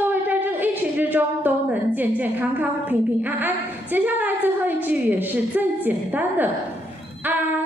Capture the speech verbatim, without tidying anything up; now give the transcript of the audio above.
各位在这个疫情之中都能健健康康、平平安安。接下来最后一句也是最简单的，啊。